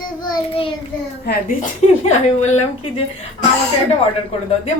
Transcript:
হ্যাঁ দিচ্ছি। আমি বললাম কি যে আমাকে একটা অর্ডার করে দাও, দিয়ে।